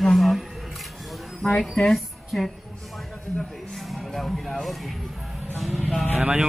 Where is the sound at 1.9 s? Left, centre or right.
Centre.